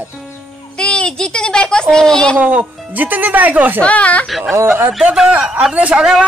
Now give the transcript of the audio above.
ती जितनी बायको। ओ हो हो हो, जितनी बायको से। हाँ। ओ, तो आपणे सगळा।